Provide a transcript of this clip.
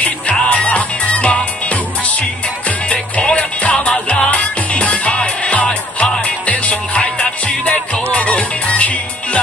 玉眩しくてこりゃたまらん。はいはいはい、テンションハイタッチでゴー。